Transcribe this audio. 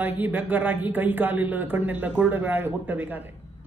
ಬೆಗ್ಗರಾಗಿ, ಕೈ ಕಾಲಿಲ್ಲದ ಕಣ್ಣಿಲ್ಲ ಕುರುಡರಾಗಿ ಹುಟ್ಟಬೇಕಾದ್ರೆ.